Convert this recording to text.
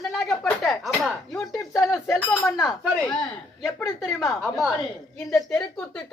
அண்ணனாகப்பட்ட ஆமா. YouTube channel செல்வம் அண்ணா. சரி. எப்படி தெரியுமா? ஆமா. இந்த தெருக்கூத்து.